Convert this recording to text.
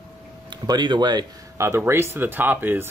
But either way, the race to the top is